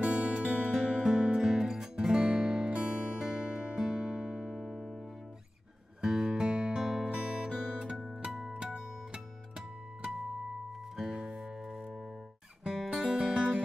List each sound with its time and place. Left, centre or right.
0.0 s music: right
0.7 s music: centre
5.9 s music: centre
7.1 s music: right
8.3 s music: centre
11.0 s music: centre
12.6 s music: centre
12.9 s music: right